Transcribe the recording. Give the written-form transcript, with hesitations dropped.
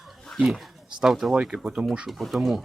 І ставте лайки, потому що.